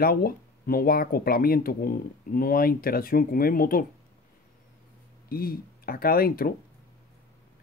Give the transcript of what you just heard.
Agua no va a acoplamiento, no hay interacción con el motor. Y acá adentro.